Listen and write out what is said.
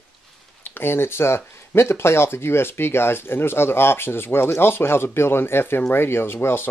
And it's meant to play off the USB, guys, and there's other options as well. It also has a built-in FM radio as well, so